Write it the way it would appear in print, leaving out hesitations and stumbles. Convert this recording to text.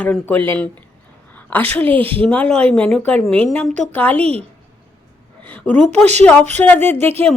ধারণ করলেন। আসলে হিমালয় মেনকার মেয়ের নাম তো কালী। রূপসী অপ্সরাদের দেখে।